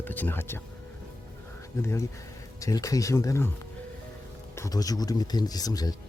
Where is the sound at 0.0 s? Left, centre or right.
Centre.